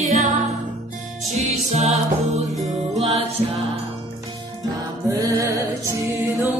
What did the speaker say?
Shisa pulu aja, tameji nung.